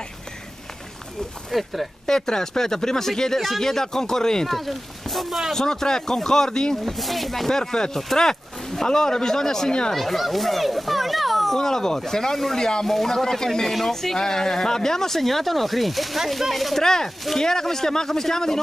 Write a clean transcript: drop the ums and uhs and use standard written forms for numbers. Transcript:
E 3. E 3, aspetta, prima si chiede al concorrente. Sono 3, concordi? Sì. Perfetto, 3. Allora bisogna segnare. Allora, una alla volta. Una alla volta. Se no annulliamo, una trota in meno. Ma abbiamo segnato o no, Cri? 3. Chi era? Come si chiama? Come si chiama di